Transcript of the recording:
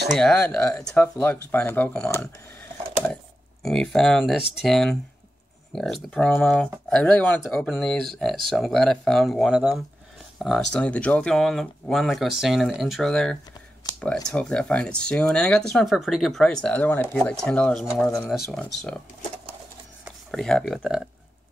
I had tough luck finding Pokemon, but we found this tin. There's the promo. I really wanted to open these, so I'm glad I found one of them. I still need the Jolteon one, like I was saying in the intro there, but hopefully I find it soon. And I got this one for a pretty good price. The other one I paid like $10 more than this one, so pretty happy with that.